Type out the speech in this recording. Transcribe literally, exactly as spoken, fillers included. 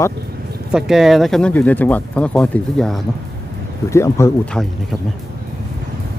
วัด สแกนะครับนั่นอยู่ในจังหวัดพระนครศรีอยุธยาเนาะ อยู่ที่อำเภออุทัยนะครับนะ